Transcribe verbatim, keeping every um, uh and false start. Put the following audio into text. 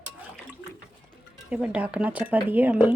এবার ঢাকনা চাপা দিয়ে আমি।